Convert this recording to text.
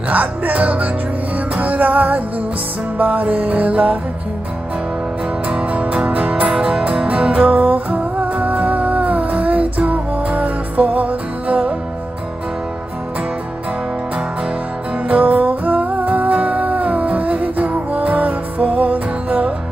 I never dreamed that I'd lose somebody like you. No, I don't wanna fall in love. No, I don't wanna fall in love.